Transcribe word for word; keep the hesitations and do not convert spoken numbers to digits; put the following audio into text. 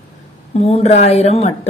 மூன்றாயிரம் மட்டும்.